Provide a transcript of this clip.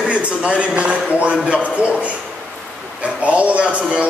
It's a 90-minute more in-depth course. And all of that's available.